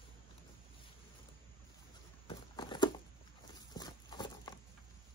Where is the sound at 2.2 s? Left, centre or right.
Centre.